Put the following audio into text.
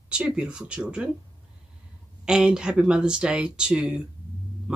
Two beautiful children. And happy Mother's Day to my